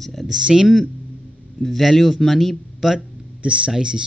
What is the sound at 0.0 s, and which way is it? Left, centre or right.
Speech, centre.